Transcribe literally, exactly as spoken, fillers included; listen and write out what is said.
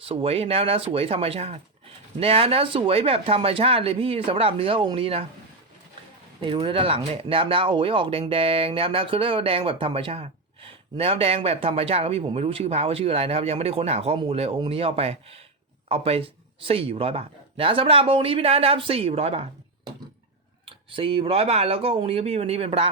สวยแนวนะสวยธรรมชาติ แนวนะสวยแบบธรรมชาติเลยพี่สำหรับเนื้อองค์นี้นะ นี่ดูเนื้อด้านหลังเนี่ยแนวนะโอ้ยออกแดงๆแนวนะคือเรียกว่าแดงแบบธรรมชาติ แนวแดงแบบธรรมชาติครับพี่ผมไม่รู้ชื่อพระว่าชื่ออะไรนะครับ ยังไม่ได้ค้นหาข้อมูลเลยองค์นี้เอาไป เอาไปสี่ร้อยบาทนะสำหรับองค์นี้พี่นะนะครับสี่ร้อยบาท สี่ร้อยบาทแล้วก็องค์นี้พี่วันนี้เป็นพระ